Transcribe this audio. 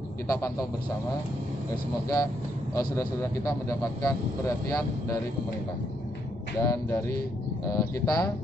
Kita pantau bersama, semoga saudara-saudara kita mendapatkan perhatian dari pemerintah dan dari kita.